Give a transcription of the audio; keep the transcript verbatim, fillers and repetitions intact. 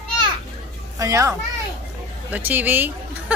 I know. The T V.